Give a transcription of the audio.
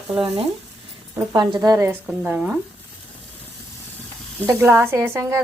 లోనే ఇప్పుడు పంచదార వేసుకుందాము. అంటే గ్లాస్ వేసాం.